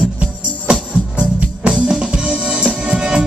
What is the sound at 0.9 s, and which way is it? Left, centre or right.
Music, right.